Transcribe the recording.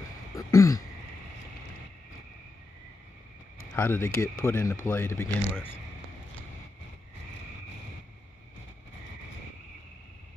How did it get put into play to begin with?